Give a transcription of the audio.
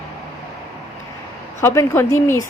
เขาเป็นคนที่มี